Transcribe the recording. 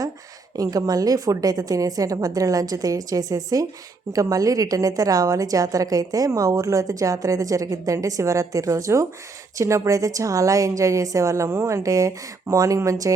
ఇంకా మళ్ళీ ఫుడ్ అయితే తినేసి, అంటే మధ్యాహ్నం లంచ్ చేసేసి ఇంకా మళ్ళీ రిటర్న్ అయితే రావాలి జాతరకైతే. మా ఊర్లో అయితే జాతర అయితే జరిగిద్దండి శివరాత్రి రోజు. చిన్నప్పుడు అయితే చాలా ఎంజాయ్ చేసేవాళ్ళము. అంటే మార్నింగ్ మంచిగా.